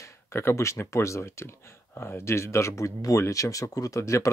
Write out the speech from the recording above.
Как обычный пользователь, здесь даже будет более чем все круто. Для